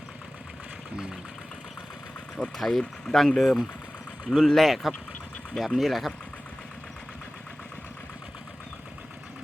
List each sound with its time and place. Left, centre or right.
2.6 s speech: centre